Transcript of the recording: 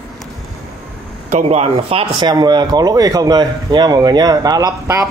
Công đoạn phát xem có lỗi hay không đây nha mọi người nhá. Đã lắp táp.